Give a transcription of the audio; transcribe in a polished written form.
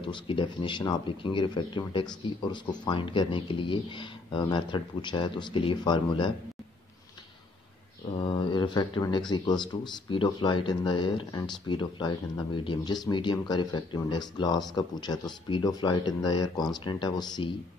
तो उसकी डेफिनेशन आप लिखेंगे रिफ्रैक्टिव इंडेक्स की, और उसको फाइंड करने के लिए मेथड पूछा है तो उसके लिए फार्मूला है refractive index equals to speed of light in the air and speed of light in the medium। जिस मीडियम का refractive index, glass का पूछा है तो speed of light in the air constant है वो सी।